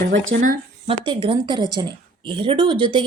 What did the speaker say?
ಪ್ರವಚನ ಮತ್ತು ಗ್ರಂಥ ರಚನೆ ಎರಡೂ ಜೊತೆಗೆ.